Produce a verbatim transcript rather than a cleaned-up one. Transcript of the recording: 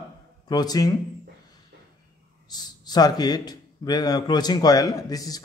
Closing circuit, uh, closing coil. This is.